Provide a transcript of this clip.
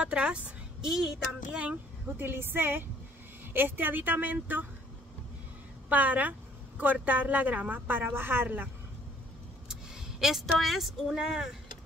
Atrás, y también utilicé este aditamento para cortar la grama, para bajarla. Esto es una